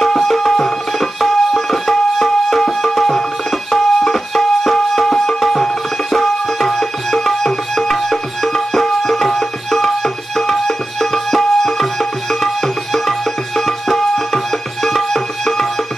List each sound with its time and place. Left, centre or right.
0.1 s music: centre
3.7 s music: centre
6.1 s tabla: centre
10.4 s music: centre